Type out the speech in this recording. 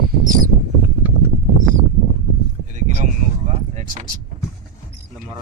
இது கிலோ 300 ரூபா ரேட்டு. இந்த முறை.